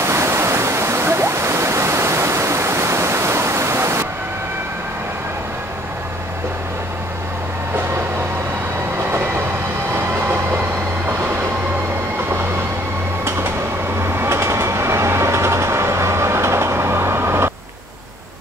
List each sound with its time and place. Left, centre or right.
0.0 s waterfall: right
9.9 s train: right
14.2 s train: right